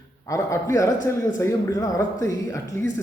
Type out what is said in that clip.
At least அறச்செயல்கள் செய்ய முடியலன்னா அறத்தை அட்லீஸ்ட்.